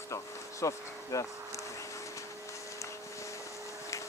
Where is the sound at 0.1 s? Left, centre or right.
Left.